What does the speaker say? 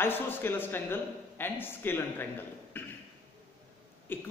Isosceles triangle and scalene triangle.